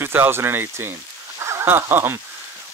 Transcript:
2018.